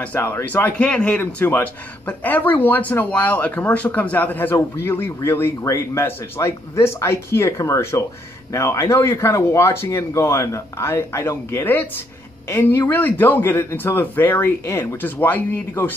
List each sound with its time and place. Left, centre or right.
0.0 s speech: left
1.2 s speech: left
11.6 s speech: left